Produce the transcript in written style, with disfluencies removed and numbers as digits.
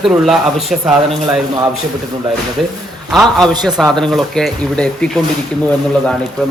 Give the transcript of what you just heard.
ത്തിലുള്ള അവശ്യ സാധനങ്ങളായിരുന്നു ആവശ്യപ്പെട്ടിട്ടുണ്ടായിരുന്നത്. ആ അവശ്യ സാധനങ്ങളൊക്കെ ഇവിടെ എത്തിക്കൊണ്ടിരിക്കുന്നു എന്നുള്ളതാണ് ഇപ്പോൾ.